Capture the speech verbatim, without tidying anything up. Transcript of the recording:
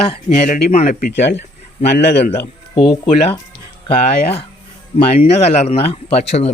ഞെരടി മണപ്പിച്ചാൽ നല്ല ഗന്ധം. പൂക്കുല കായ മഞ്ഞ കലർന്ന പച്ച നിറം.